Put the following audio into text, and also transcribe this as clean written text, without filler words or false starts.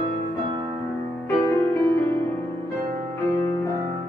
(no speech)